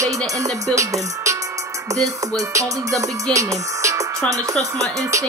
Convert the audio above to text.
In the building. This was only the beginning. Trying to trust my instinct.